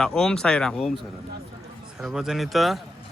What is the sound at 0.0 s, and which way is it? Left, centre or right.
Speech, centre.